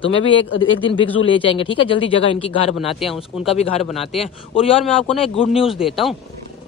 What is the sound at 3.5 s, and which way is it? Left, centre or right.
Speech, left.